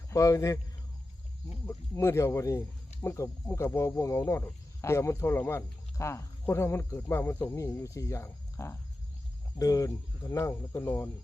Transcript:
ว่าสิมื้อเดียววันนี้ มันก็บ่เหงานอนดอก ค่ะ แต่มันทรมาน ค่ะ คนเรามันเกิดมามันต้องมีอยู่สี่อย่าง ค่ะ เดินแล้วก็นั่งแล้วก็นอน